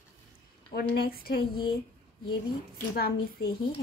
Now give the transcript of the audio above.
और नेक्स्ट है ये भी ज़िवामी से ही है।